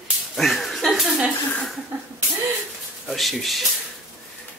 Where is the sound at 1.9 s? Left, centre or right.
Right.